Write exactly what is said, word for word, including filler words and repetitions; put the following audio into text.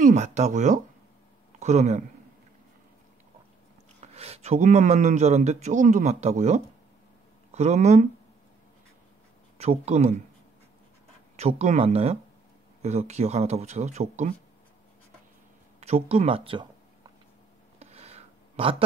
맞다고요? 그러면 조금만 맞는 줄 알았는데 조금도 맞다고요? 그러면 조금은 조금 맞나요? 그래서 기역 하나 더 붙여서 조금? 조금 맞죠? 맞다.